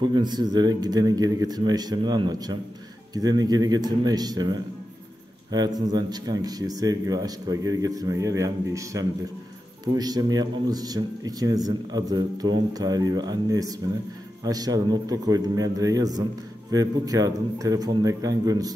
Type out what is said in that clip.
Bugün sizlere gideni geri getirme işlemini anlatacağım. Gideni geri getirme işlemi hayatınızdan çıkan kişiyi sevgi ve aşkla geri getirmeye yarayan bir işlemdir. Bu işlemi yapmamız için ikinizin adı, doğum tarihi ve anne ismini aşağıda nokta koyduğum yerlere yazın ve bu kağıdın telefonun ekran görüntüsünü